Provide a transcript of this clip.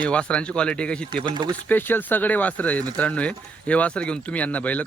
वासरांची quality कशी ते पण बघू. स्पेशल सगळे वासरं आहे मित्रांनो. हे वासर घेऊन तुम्ही यांना बैल.